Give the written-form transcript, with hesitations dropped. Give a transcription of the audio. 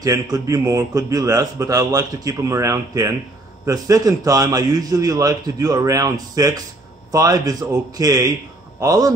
10, could be more, could be less, but I like to keep them around 10. The second time, I usually like to do around 6. 5 is okay. All I'm